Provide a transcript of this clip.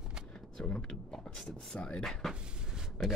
So we're gonna put the box to the side. I got